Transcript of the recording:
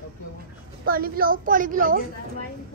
पानी पिलाओ, पानी पिलाओ।